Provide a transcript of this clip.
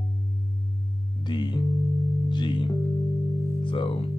D, G. So.